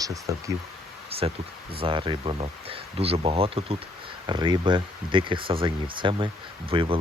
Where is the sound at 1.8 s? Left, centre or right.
Centre.